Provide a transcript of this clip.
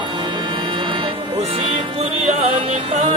उसी कुरान का।